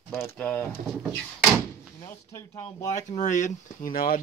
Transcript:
But you know, it's two-tone black and red. You know, I